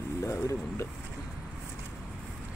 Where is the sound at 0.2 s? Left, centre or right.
Left.